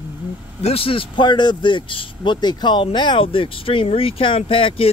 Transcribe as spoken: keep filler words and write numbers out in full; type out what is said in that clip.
This is part of the what they call now the Extreme Recon Package.